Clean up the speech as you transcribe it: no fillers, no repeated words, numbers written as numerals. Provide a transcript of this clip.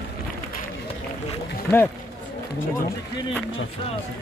İsmet.